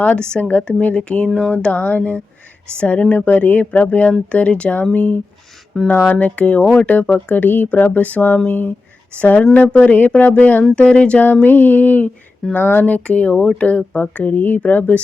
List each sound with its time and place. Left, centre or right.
0.2 s speech: left
9.1 s speech: left
11.4 s speech: left
12.4 s speech: centre
12.8 s speech: left